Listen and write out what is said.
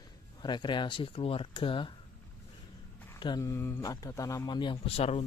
Rekreasi keluarga, dan ada tanaman yang besar.